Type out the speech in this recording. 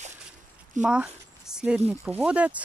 Ima slednji povodec.